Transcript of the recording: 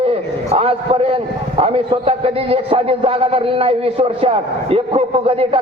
आजपर्यंत आम्ही स्वतः कधीच एक साधी जागा धरली नाही. 20 वर्षात एक खोप कधी.